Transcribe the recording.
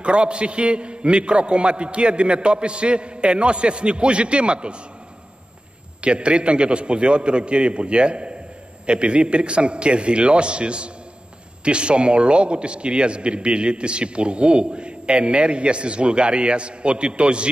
Μικρόψυχη, μικροκομματική αντιμετώπιση ενός εθνικού ζητήματος. Και τρίτον και το σπουδαιότερο, κύριε Υπουργέ, επειδή υπήρξαν και δηλώσεις της ομολόγου της κυρίας Μπιρμπίλη, της Υπουργού Ενέργειας της Βουλγαρίας, ότι το